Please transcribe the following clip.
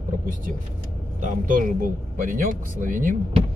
Пропустил. Там тоже был паренек, славянин.